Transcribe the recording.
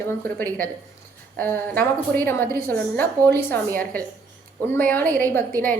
குறிப்பிடுகிறது. நமக்கு புரிகிற மாதிரி சொல்லணும்னா போலி சாமியார்கள். உண்மையான இறைபக்தினா.